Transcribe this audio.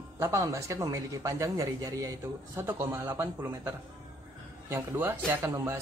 Lapangan basket memiliki panjang jari-jari yaitu 1,80 meter. Yang kedua, saya akan membahas